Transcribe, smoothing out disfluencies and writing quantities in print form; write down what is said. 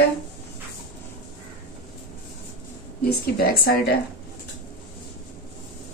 ये इसकी back side है।